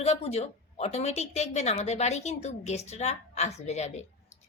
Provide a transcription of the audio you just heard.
Durga Puja automatic দেখবেন আমাদের বাড়ি কিন্তু গেস্টরা আসবে যাবে।